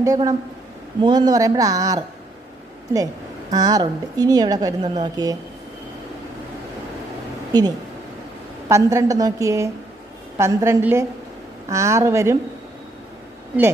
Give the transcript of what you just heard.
2 ഗുണം 3 എന്ന് പറയുമ്പോൾ 6 അല്ലേ? 6 ഉണ്ട്. ഇനി എവിടെ വരുന്നെന്ന് നോക്കിയേ. ഇനി 12 നോക്കിയേ. 12-ൽ 6 വരും അല്ലേ?